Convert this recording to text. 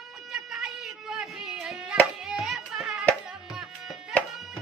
मुचकाई कोठी अइया ए बालमा। देव।